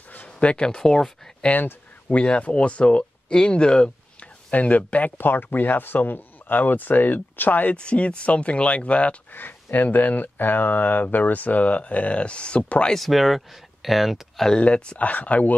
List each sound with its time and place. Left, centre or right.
0.1 s speech: left; by 1.3 s centre
2.0 s speech: left
4.5 s speech: left
5.1 s speech: left
7.7 s speech: left
9.3 s speech: left
12.9 s speech: centre
14.6 s speech: left